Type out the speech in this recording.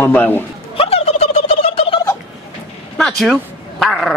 One by one. Not you.